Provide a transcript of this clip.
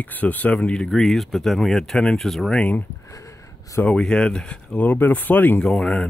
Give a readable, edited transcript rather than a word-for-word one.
Of 70 degrees, but then we had 10 inches of rain, so we had a little bit of flooding going on.